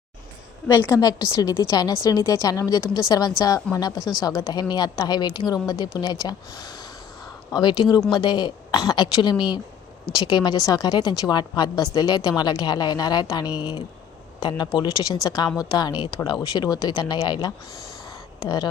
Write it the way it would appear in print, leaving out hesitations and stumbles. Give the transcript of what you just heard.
Welcome back to Srinidhi channel. Srinidhi या चॅनलमध्ये तुमचं सर्वांचं मनापासून स्वागत आहे. मी आत्ता आहे वेटिंग रूममध्ये, पुण्याच्या वेटिंग रूममध्ये. ॲक्च्युली मी जे काही माझे सहकारी आहेत त्यांची वाट पाहत बसलेले आहेत. ते मला घ्यायला येणार आहेत आणि त्यांना पोलीस स्टेशनचं काम होतं आणि थोडा उशीर होतो आहे त्यांना यायला. तर.